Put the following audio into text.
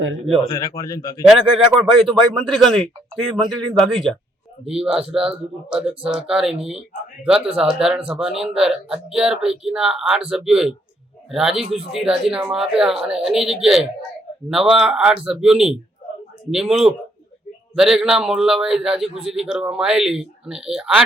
લ્યો. એને કઈ રેકોર્ડ ભાઈ તો ભાઈ મંત્રી ગણી તે મંત્રી લઈને ભાગી જા. ધી વાછરલ દૂધ ઉત્પાદક સહકારીની ગત સાધારણ સભાની અંદર 11 પૈકીના 8 સભ્યોએ રાજી ખુશીથી રાજીનામા આપ્યા અને એની જગ્યાએ નવા 8 સભ્યોની નિમણૂક દરેકના મોહલ્લા વાઇઝ રાજી ખુશીથી કરવામાં આવેલી અને એ 8.